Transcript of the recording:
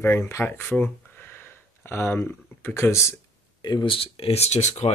Very impactful, because it's just quite.